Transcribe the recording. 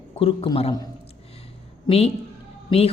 குறுக்கு மரம். மீ.